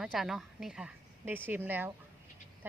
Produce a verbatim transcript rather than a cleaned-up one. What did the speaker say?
นาะจ้ะเนาะนี่ค่ะ ได้ชิมแล้ว